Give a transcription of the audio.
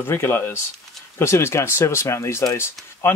Regulators, because everyone's going surface mount these days. I